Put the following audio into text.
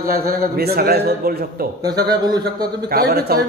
Licence आहे का मी तुमच्याकडे? सगळ्यासोबत बोलू शकतो. कसं काय बोलू शकता तुम्ही? काही का बरं? बी.